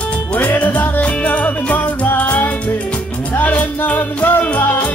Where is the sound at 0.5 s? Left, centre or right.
Left.